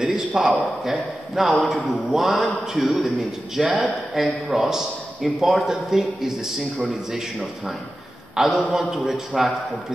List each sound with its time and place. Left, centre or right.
0.0 s a sound: right
0.8 s a man's voice: centre
8.4 s a man's voice: centre
9.0 s a man's voice: centre